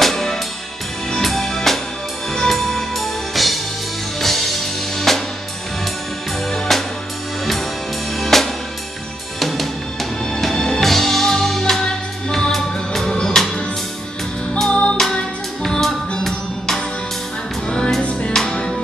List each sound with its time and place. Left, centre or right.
0.0 s music: centre
1.1 s drum kit: centre
2.3 s music: centre
4.9 s drum kit: centre
6.7 s music: centre
8.2 s drum kit: centre
9.4 s music: centre
14.6 s music: left
15.6 s music: centre
17.6 s music: left
18.3 s music: centre